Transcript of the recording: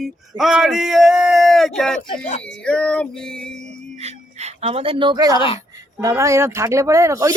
হারিয়ে গেছি আমি। আমাদের নৌকায় দাদা দাদা এরা থাকলে পরে ওই।